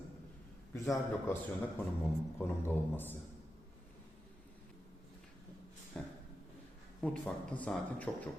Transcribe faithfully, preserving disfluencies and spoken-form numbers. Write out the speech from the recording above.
Güzel bir lokasyonda konum, konumda olması. Heh. Mutfakta zaten çok çok.